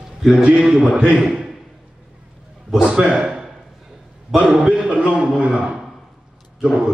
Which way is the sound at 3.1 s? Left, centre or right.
Right.